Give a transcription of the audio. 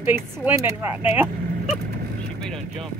Be swimming right now. She be done jumped.